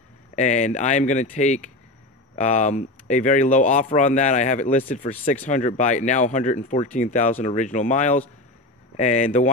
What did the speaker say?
And I am going to take a very low offer on that. I have it listed for 600 by now 114,000 original miles. And the